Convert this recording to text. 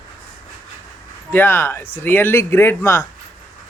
Yeah, it's really great మా.